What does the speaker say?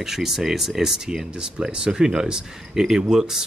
Actually say it's STN display. So who knows? It works.